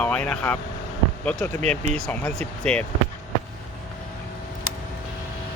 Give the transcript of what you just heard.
100นะครับ รถจดทะเบียนปี 2017